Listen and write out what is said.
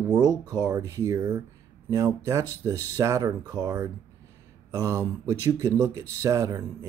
World card here. Now, that's the Saturn card, which you can look at Saturn.